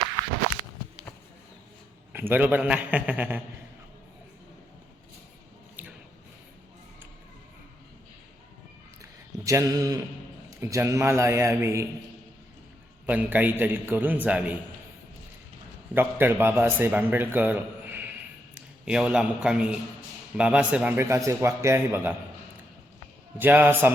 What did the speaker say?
बरोबर ना? जन्माला यावे पण काहीतरी करून जावे. डॉक्टर बाबासाहेब आंबेडकर, येवला मुक्कामी. बाबासाहेब आंबेडकरचे एक वाक्य आहे बघा, ज्या.